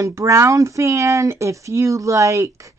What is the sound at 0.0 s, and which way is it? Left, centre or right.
A woman's voice, right.